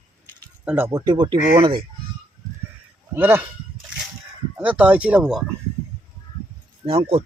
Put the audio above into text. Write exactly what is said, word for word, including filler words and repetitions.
കണ്ടോ, പൊട്ടി പൊട്ടി പോകണതേ. അങ്ങനെ അങ്ങനെ താഴ്ചയിലാണ് പോവാ. ഞാൻ.